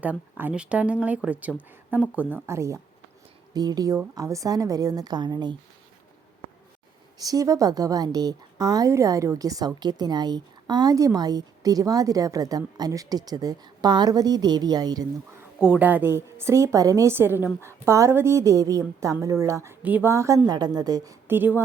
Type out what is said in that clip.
അനുഷ്ഠാനങ്ങളെക്കുറിച്ചും നമുക്കൊന്ന് അറിയാം. വീഡിയോ അവസാനം വരെ ഒന്ന് കാണണേ. ശിവഭഗവാന്റെ ആയുരാരോഗ്യ സൗഖ്യത്തിനായി ആദ്യമായി തിരുവാതിര വ്രതം അനുഷ്ഠിച്ചത് പാർവതീ ദേവിയായിരുന്നു. കൂടാതെ ശ്രീ പരമേശ്വരനും പാർവതീദേവിയും തമ്മിലുള്ള വിവാഹം നടന്നത്.